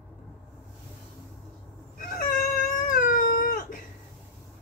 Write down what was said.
(no speech)